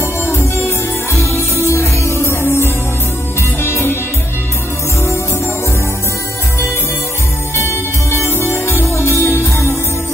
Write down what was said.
Todos nuestros hermanos israelitas. Para todos mis hermanos.